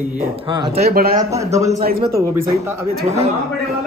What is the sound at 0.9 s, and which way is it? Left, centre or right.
Speech, right.